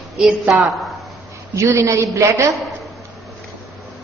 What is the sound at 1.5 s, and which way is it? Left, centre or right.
A woman's voice, right.